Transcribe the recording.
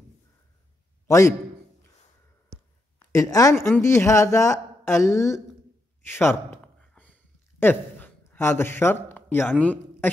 طيب، الآن عندي هذا الشرط if، هذا الشرط يعني.